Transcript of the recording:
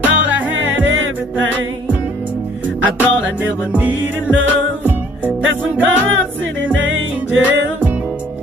Thought I had everything. I thought I never needed love. That's when God sent an angel.